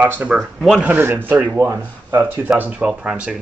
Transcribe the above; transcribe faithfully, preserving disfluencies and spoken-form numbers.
Box number one hundred thirty-one of two thousand twelve Prime Signature.